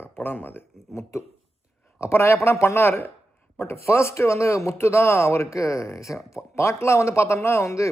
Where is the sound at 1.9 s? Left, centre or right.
Left.